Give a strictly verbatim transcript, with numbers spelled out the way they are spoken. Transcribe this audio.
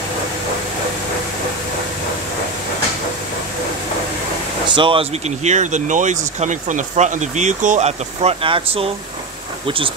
So as we can hear, the noise is coming from the front of the vehicle at the front axle, which is